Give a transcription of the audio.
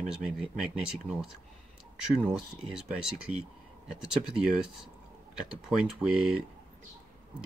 As magnetic north. True north is basically at the tip of the earth, at the point where